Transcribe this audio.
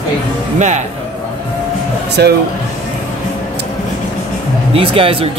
Matt, so these guys are